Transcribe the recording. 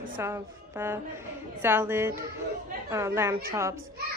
Cassava salad, lamb chops.